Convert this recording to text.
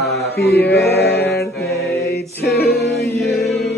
Happy birthday to you.